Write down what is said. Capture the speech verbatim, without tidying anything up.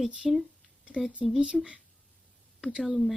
сім тридцять вісім почало.